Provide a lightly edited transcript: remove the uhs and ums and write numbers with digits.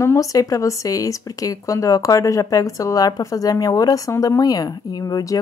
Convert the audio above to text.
Não mostrei pra vocês, porque quando eu acordo eu já pego o celular pra fazer a minha oração da manhã. E o meu dia